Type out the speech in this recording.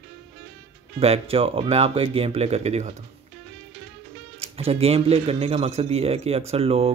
Back जाओ। और मैं आपको एक गेम प्ले करके दिखाता हूँ। अच्छा, गेम प्ले करने का मकसद ये है कि अक्सर लोग